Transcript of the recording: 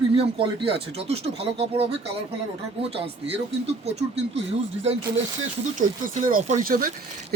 Premium quality আছে, যথেষ্ট ভালো কাপড় হবে, কালার ফালার ওঠার কোনো চান্স নেই। এরও কিন্তু প্রচুর কিন্তু হিউজ ডিজাইন চলে এসেছে শুধু চৈত্র সেলের অফার হিসেবে।